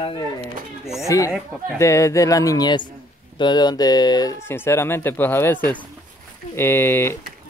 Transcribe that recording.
De esa época. De la niñez, donde sinceramente pues a veces.